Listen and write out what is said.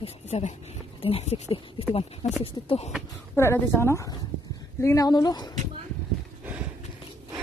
57, 59, 60, 61, 62. Wala na di sa ano? Lingin na ako nulo.